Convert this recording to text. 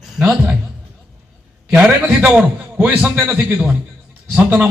ન થાય, ક્યારે નથી થવાનું. કોઈ સંતે નથી કીધું. સંતના.